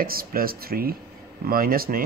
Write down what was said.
x plus 3 minus ने।